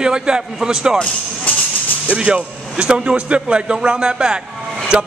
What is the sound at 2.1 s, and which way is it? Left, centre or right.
Speech, right.